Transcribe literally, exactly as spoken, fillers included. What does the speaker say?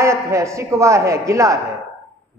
है, शिकवा है, गिला है।